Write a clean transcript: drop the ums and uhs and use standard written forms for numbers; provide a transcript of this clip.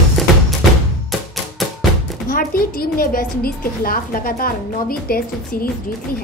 भारतीय टीम ने वेस्टइंडीज के खिलाफ लगातार 9वीं टेस्ट सीरीज जीत ली है।